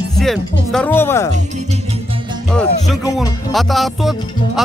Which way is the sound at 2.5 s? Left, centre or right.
Centre.